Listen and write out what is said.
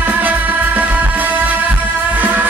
(no speech)